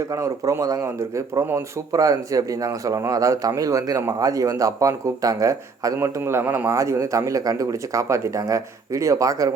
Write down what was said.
ஒரு ப்ரோமோ தாங்க வந்திருக்கு. ப்ரோமோ வந்து சூப்பராக இருந்துச்சு அப்படின்னு தாங்க சொல்லணும். அதாவது தமிழ் வந்து நம்ம ஆதியை வந்து அப்பான்னு கூப்பிட்டாங்க. அது மட்டும் இல்லாமல் நம்ம ஆதி வந்து தமிழை கண்டுபிடிச்சி காப்பாற்றிட்டாங்க. வீடியோ பார்க்குற.